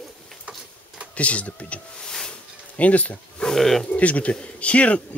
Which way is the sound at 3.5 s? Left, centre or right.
Centre.